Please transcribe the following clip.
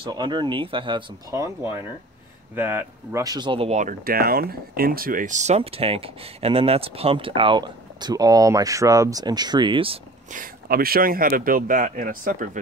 So underneath I have some pond liner that rushes all the water down into a sump tank, and then that's pumped out to all my shrubs and trees. I'll be showing how to build that in a separate video.